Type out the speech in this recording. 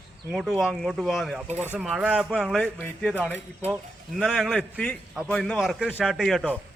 ഇങ്ങോട്ട് പോവാം ഇങ്ങോട്ട് പോവാന്ന്. അപ്പോൾ കുറച്ച് മഴ ആയപ്പോൾ ഞങ്ങൾ വെയിറ്റ് ചെയ്തതാണ്. ഇപ്പോൾ ഇന്നലെ ഞങ്ങൾ എത്തി. അപ്പോൾ ഇന്ന് വർക്ക് സ്റ്റാർട്ട് ചെയ്യാട്ടോ.